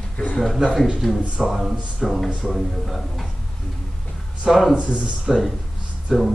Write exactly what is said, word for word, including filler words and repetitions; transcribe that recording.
It's got nothing to do with silence, stillness, or any of that nonsense. Silence is a state, stillness.